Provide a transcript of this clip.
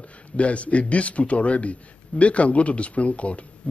There's a dispute already. They can go to the Supreme Court.